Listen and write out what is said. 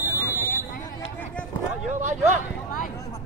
Giữa.